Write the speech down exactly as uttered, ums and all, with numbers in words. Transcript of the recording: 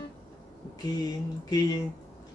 Khi khi.